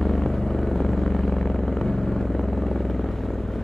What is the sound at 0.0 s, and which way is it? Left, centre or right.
Vehicle, centre.